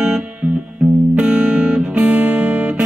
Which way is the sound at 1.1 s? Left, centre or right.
Centre.